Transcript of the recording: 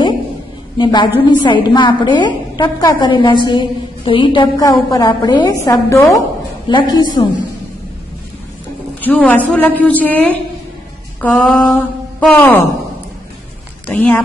ને બાજુની સાઈડમાં આપણે ટપકા કરેલા છે, તો એ ટપકા ઉપર આપણે શબ્દો લખીશું. જુઓ, આ શું લખ્યું છે? ક પ. તો અહીંયા.